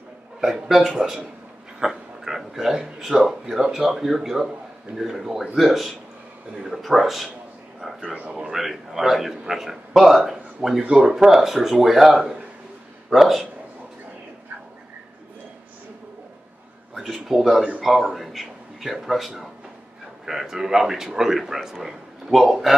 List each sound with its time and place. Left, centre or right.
0.4 s a man's voice: centre
8.2 s speech: right
8.5 s a man's voice: centre
16.9 s a man's voice: centre